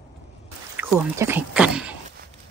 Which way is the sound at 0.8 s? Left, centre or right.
Centre.